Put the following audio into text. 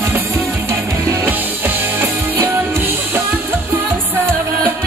โยนทิ้งความทุกข์ความเศร้า